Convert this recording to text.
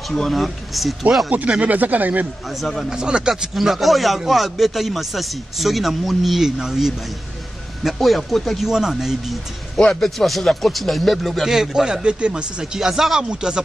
Wana c'est Oyo akoti na immeuble, azaka na immeuble. Azaka na Aza na kati kuna. Oyo abetaki masasi, soki namoni ye, nayeba ye, mais oyo akotaki wana, nayebi ye te. Oyo abeti masasi akoti na immeuble oyo? Te, oyo abete masasi aki azaka moto aza.